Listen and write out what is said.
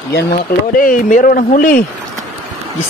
Yan mga kalodi, meron ng huli.